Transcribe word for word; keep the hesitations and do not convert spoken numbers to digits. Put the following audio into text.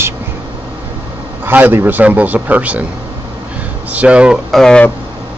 Highly resembles a person. So, uh,